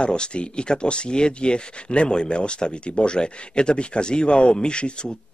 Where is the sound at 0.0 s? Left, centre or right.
Left.